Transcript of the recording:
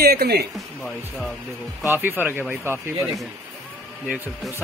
एक में। भाई साहब देखो काफी फर्क है भाई, काफी फर्क है, देख सकते हो।